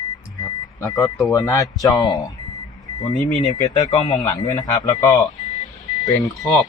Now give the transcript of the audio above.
นะครับแล้วก็ตัวหน้าจอ ตัวนี้มี navigator กล้องมองหลังด้วยนะครับ แล้วก็ เป็นครอบ